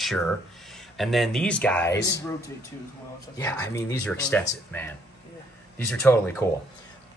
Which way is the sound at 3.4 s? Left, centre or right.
Centre.